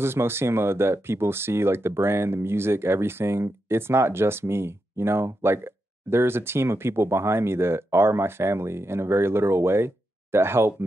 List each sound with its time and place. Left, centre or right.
0.0 s speech: right